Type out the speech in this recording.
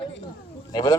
Nivedon.